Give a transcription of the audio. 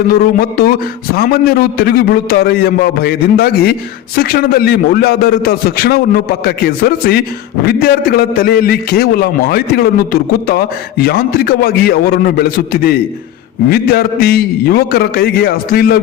ಜನರು ಮತ್ತು ಸಾಮಾನ್ಯರು ತಿರುಗಿ ಬೀಳುತ್ತಾರೆ ಎಂಬ ಭಯದಿಂದಾಗಿ ಶಿಕ್ಷಣದಲ್ಲಿ ಮೌಲ್ಯಾಧಾರಿತ ಶಿಕ್ಷಣವನ್ನು ಪಕ್ಕಕ್ಕೆ ಸರಿಸಿ ವಿದ್ಯಾರ್ಥಿಗಳ ತಲೆಯಲ್ಲಿ ಕೇವಲ ಮಾಹಿತಿಗಳನ್ನು ತುರುಕುತ್ತಾ ಯಾಂತ್ರಿಕವಾಗಿ ಅವರನ್ನು ಬೆಳೆಸುತ್ತಿದೆ. ವಿದ್ಯಾರ್ಥಿ ಯುವಕರ ಕೈಗೆ ಅಶ್ಲೀಲ.